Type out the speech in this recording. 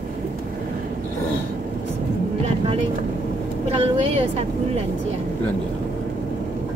Sebulan paling kurang luwih ya sebulan sih ya. Bulan ya.